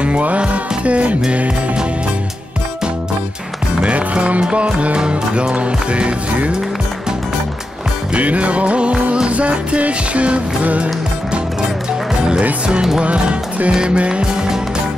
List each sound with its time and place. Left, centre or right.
0.4 s music: right
3.8 s music: right
8.1 s music: right
13.0 s music: right